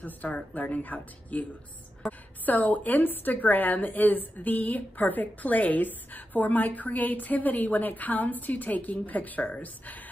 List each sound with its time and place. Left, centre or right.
0.0 s a woman's voice: left
2.4 s a woman's voice: left